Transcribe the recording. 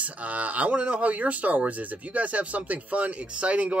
I want to know how your Star Wars is. If you guys have something fun, exciting going